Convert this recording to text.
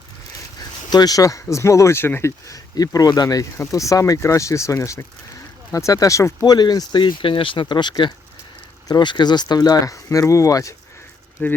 Той, що змолочений і проданий. А то найкращий соняшник. А це те, що в полі він стоїть, звісно, трошки заставляє нервувати.